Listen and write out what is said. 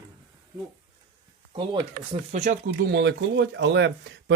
Ну, колоть. Спочатку думали колоть, але.